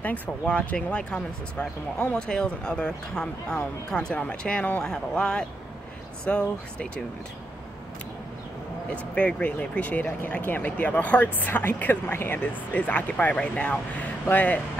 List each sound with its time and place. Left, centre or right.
0.0 s speech: centre
9.1 s speech: centre